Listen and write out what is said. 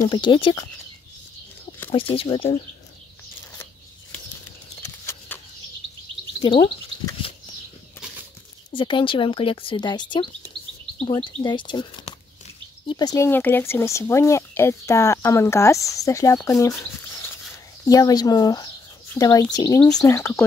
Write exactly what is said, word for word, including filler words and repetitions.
Пакетик. Вот здесь вот он. Беру. Заканчиваем коллекцию Дасти. Вот, Дасти. И последняя коллекция на сегодня — это Among Us со шляпками. Я возьму, давайте, я не знаю, какой.